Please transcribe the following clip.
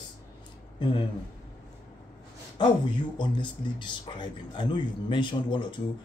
How will you honestly describe him? I know you've mentioned one or two.